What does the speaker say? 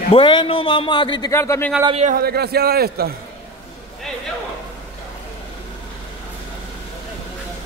Bueno, vamos a criticar también a la vieja desgraciada esta.